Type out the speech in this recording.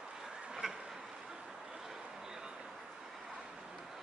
(no speech)